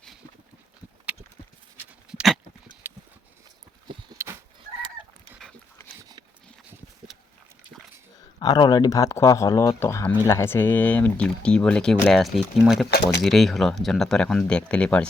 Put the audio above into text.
আর already ভাত খোয়া হলো, তো আমি লাহেছে ডিউটি বলে কি ওলাই আসলি। ইতিমধ্যে ফজিরেই হলো, যেটা তোর এখন দেখতে পারছি।